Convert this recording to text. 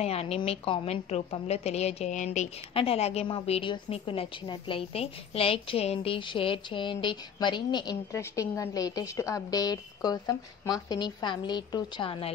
అభిప్రాయాన్ని మీ కామెంట్ రూపంలో తెలియజేయండి. అండ్ అలాగే మా వీడియోస్ మీకు నచ్చినట్లయితే లైక్ చేయండి, షేర్ చేయండి. మరిన్ని interesting and latest updates కోసం మా సినీ ఫ్యామిలీ 2 ఛానల్.